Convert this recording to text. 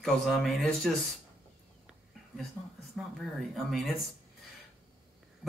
Because, I mean, it's just, it's not very, I mean, it's,